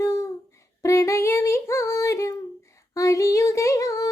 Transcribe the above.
പ്രണയവികാരം അലിയുകയാ.